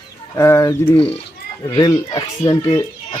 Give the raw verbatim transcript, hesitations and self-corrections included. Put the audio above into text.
আহ, যিনি রেল অ্যাক্সিডেন্টে।